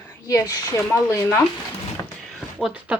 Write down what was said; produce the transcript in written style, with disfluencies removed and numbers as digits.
Є ще малина. От.